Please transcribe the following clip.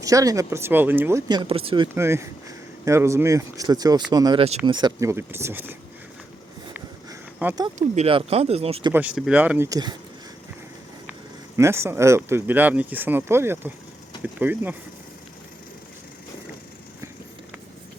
В червні не працювали, ні в липні не працюють. Ну і я розумію, після цього всього навряд чи вони в серпні будуть працювати. А так тут біля аркади, знову ж таки, бачите, біля Арніки. Не, тобто біля Арніки санаторія, то відповідно.